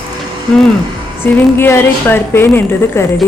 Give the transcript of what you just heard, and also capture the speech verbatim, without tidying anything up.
ம், சிவிங்கியாரைப் பார்ப்பேன் என்றது கரடி.